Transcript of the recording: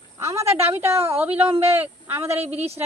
আমাদের দাবিটা অবিলম্বে আমাদের এই ব্রিজটা।